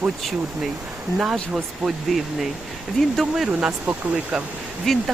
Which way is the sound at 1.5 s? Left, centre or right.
Centre.